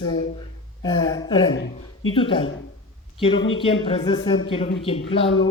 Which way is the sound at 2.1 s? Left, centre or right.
Centre.